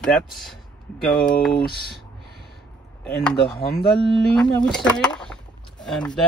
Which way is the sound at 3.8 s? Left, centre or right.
Left.